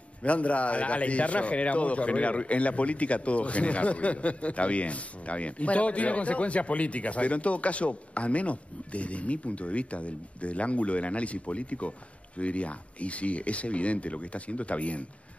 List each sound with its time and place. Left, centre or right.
0.2 s a man's voice: left